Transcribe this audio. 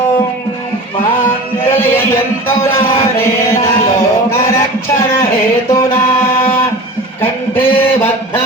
మాంగళ్యంతునానేన లోకరక్షణ హేతునా కంఠే.